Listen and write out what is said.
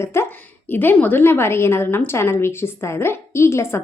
ಇದೇ ಮೊದಲನೇ ಬಾರಿಗೆ ಏನಾದರೂ ನಮ್ಮ ಚಾನಲ್ ವೀಕ್ಷಿಸ್ತಾ ಇದ್ದರೆ ಈಗಲೇ.